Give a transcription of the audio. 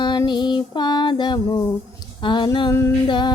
నీ పాదము ఆనంద.